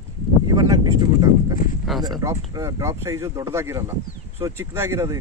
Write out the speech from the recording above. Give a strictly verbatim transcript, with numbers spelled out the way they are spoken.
Even ಆಗಿ distribute ಆಗುತ್ತೆ. Drop drop size ದೊಡ್ಡದಾಗಿರಲ್ಲ. So ಚಿಕ್ಕದಾಗಿರೋದು.